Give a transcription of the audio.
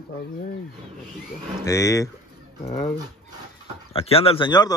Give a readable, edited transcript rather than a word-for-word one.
Está bien. Sí. Aquí anda el señor, don.